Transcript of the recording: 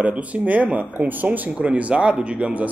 Do cinema, com som sincronizado, digamos.